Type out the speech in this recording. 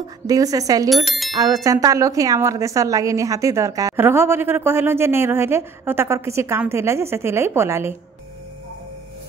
ଦିଲ୍ ସେ ସାଲ୍ୟୁଟ୍। ଆଉ ସେନ୍ତା ଲୋକ୍ ହିଁ ଆମର୍ ଦେଶର୍ ଲାଗି ନିହାତି ଦରକାର। ରହ ବୋଲିକରି କହେଲୁଁ ଯେ ନାଇଁ ରହେଲେ, ଆଉ ତାକର୍ କିଛି କାମ୍ ଥିଲା ଯେ ସେଥିର୍ଲାଗି ପଲାଲେ।